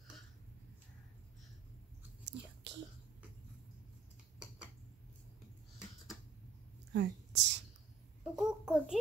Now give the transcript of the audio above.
여기. 옳지. 이거까지?